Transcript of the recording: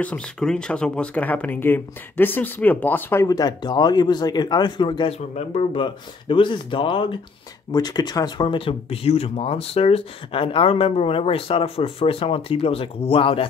Some screenshots of what's gonna happen in game. This seems to be a boss fight with that dog. It was like, I don't know if you guys remember, but there was this dog which could transform into huge monsters. And I remember whenever I saw that for the first time on TV, I was like, wow, that's